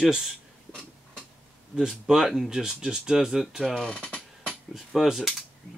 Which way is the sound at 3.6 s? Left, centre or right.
Centre.